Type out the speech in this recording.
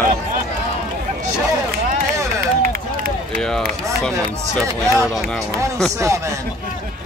Yeah, someone's definitely hurt on that one. 27.